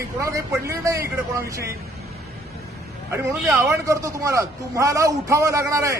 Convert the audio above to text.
कोणाला काही पडलेली नाही इकडे कोणाविषयी. आणि म्हणून मी आवाहन करतो तुम्हाला, तुम्हाला उठावं लागणार आहे.